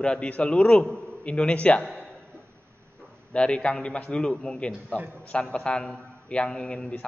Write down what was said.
Di seluruh Indonesia. Dari Kang Dimas dulu mungkin, pesan-pesan yang ingin disampaikan.